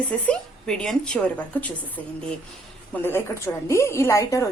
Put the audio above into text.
చేసేసి వీడియోని చివరి వరకు చూసేసేయండి. ముందుగా ఇక్కడ చూడండి, ఈ లైటర్.